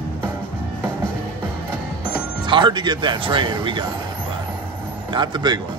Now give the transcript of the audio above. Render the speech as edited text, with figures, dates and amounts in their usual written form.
It's hard to get that train. We got it, but not the big one.